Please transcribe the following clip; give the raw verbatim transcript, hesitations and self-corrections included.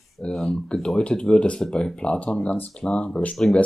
ähm, gedeutet wird. Das wird bei Platon ganz klar. Aber springen wir